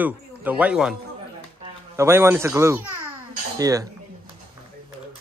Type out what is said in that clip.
The white one. The white one is a glue. Here.